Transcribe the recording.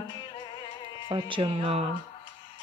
Facem.